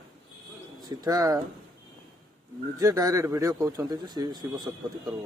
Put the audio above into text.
ସେଠା ନିଜେ direct video କହୁଛନ୍ତି ଯେ ଶିବ ଶତପଥୀ କରିବ।